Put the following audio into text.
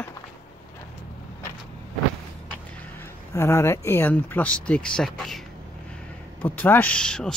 Her har jeg én plastikksekk på tvers, og